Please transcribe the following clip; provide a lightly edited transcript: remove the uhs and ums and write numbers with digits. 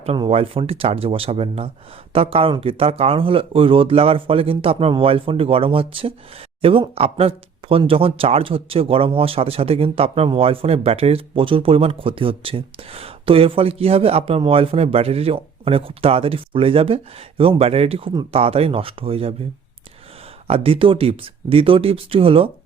আপনার মোবাইল ফোনটি চার্জে বসাবেন না। তার কারণ কি? তার কারণ হলো ওই রোদ লাগার ফলে কিন্তু আপনার মোবাইল ফোনটি গরম হচ্ছে এবং আপনার ফোন যখন চার্জ হচ্ছে, গরম হওয়ার সাথে সাথে কিন্তু আপনার মোবাইল ফোনের ব্যাটারির প্রচুর পরিমাণ ক্ষতি হচ্ছে। তো এর ফলে কী হবে, আপনার মোবাইল ফোনের ব্যাটারিটি মানে খুব তাড়াতাড়ি ফুলে যাবে এবং ব্যাটারিটি খুব তাড়াতাড়ি নষ্ট হয়ে যাবে। আর দ্বিতীয় টিপসটি হলো,